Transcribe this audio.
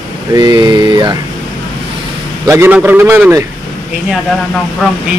Iya. Lagi nongkrong di mana nih? Ini adalah nongkrong di